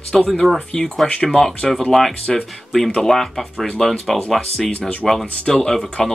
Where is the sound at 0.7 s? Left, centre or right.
Centre.